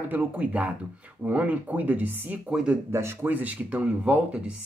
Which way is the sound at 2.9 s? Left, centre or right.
Right.